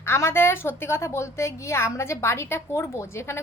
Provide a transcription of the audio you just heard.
আমাদের সত্যি কথা বলতে গিয়ে আমরা যে বাড়িটা করব, যেখানে